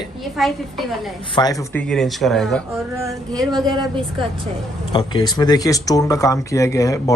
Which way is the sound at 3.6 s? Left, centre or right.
Centre.